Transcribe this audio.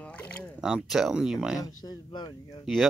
I'm telling you, man. Yep.